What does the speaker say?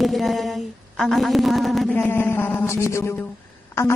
അങ്ങേക്ക് മാത്രമെതിരായി ഞാൻ പാപം ചെയ്തു.